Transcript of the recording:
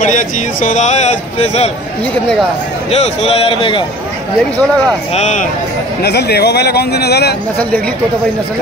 बढ़िया चीज सौदा है आज स्पेशल। ये कितने का? ये 16,000 रुपये का। ये भी 16 का? हाँ। नस्ल देखो पहले कौन सी नस्ल है। नस्ल देख ली, तोतापरी नस्ल।